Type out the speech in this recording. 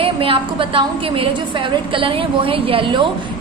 मैं आपको बताऊं कि मेरे जो फेवरेट कलर हैं वो है येलो,